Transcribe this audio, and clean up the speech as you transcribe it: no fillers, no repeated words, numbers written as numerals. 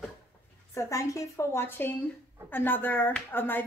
So thank you for watching another of my